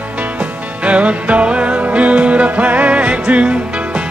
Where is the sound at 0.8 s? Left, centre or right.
Right.